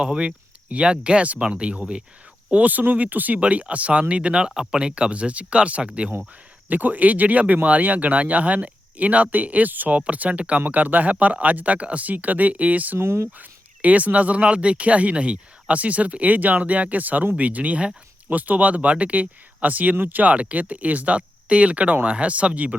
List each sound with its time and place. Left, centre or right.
0.0 s speech: centre
2.5 s speech: right
13.0 s speech: right
13.4 s speech: right